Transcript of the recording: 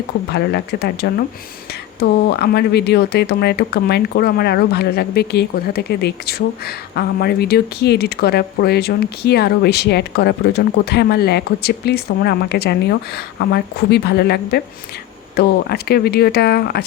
খুব ভালো লাগছে তার জন্য। তো আমার ভিডিওতে তোমরা একটু কমেন্ট করো, আমার আরও ভালো লাগবে কে কোথা থেকে দেখছো, আমার ভিডিও কী এডিট করা প্রয়োজন, কী আরও বেশি অ্যাড করা প্রয়োজন, কোথায় আমার ল্যাক হচ্ছে, প্লিজ তোমরা আমাকে জানিও, আমার খুবই ভালো লাগবে। তো আজকের ভিডিওটা।